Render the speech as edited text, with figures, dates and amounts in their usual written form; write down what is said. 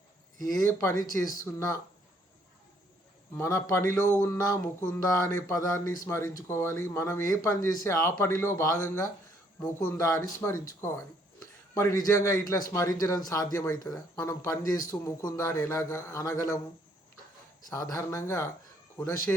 ఏ పని చేస్తున్నా మన పనిలో ఉన్న ముకుంద అనే పదాన్ని స్మరించుకోవాలి. మనం ఏ పని చేస్తే ఆ పనిలో భాగంగా ముకుంద అని స్మరించుకోవాలి. మరి నిజంగా ఇట్లా స్మరించడం సాధ్యమవుతుందా? మనం పని చేస్తూ ముకుంద అని ఎలాగ అనగలము? సాధారణంగా.